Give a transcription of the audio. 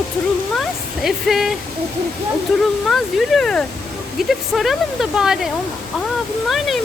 Oturulmaz Efe. Oturulmaz, yürü. Gidip soralım da bari. Aa, bunlar ne?